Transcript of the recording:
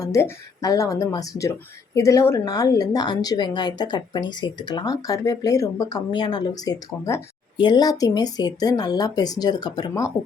வந்து நல்லா வந்து மசிஞ்சிரும். இதில் ஒரு 4லேருந்து 5 வெங்காயத்தை கட் பண்ணி சேர்த்துக்கலாம். கருவேப்பிலை ரொம்ப கம்மியான அளவு சேர்த்துக்கோங்க. எல்லாத்தையுமே சேர்த்து நல்லா பிசைஞ்சதுக்கப்புறமா.